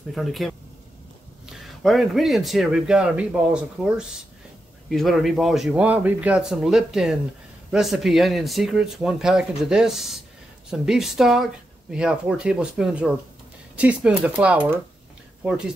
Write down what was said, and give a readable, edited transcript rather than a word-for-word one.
Let me turn the camera. Our ingredients here, we've got our meatballs, of course. Use whatever meatballs you want. We've got some Lipton recipe onion secrets, one package of this, some beef stock. We have 4 tablespoons or teaspoons of flour, 4 teaspoons.